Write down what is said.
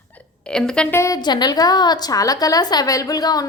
ఎందుకంటే జనరల్గా చాలా కలర్స్ అవైలబుల్గా.